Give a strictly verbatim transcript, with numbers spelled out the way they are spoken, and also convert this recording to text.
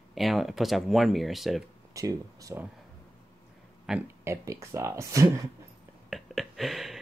And I'm supposed to have one mirror instead of two, so I'm epic sauce.